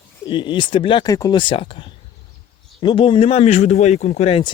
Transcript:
І стебляка, і колосяка. Ну, бо нема міжвидової конкуренції.